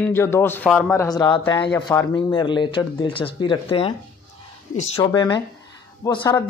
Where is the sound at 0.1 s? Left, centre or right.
Centre.